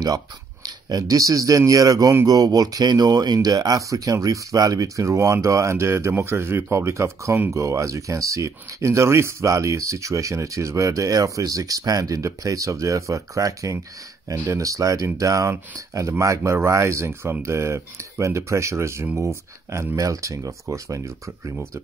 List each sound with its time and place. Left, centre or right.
0.8 s speech: right